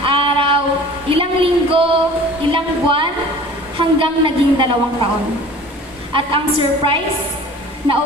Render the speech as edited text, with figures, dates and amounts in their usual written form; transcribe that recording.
Araw, ilang linggo, ilang buwan, hanggang naging 2 taon. At ang surprise, na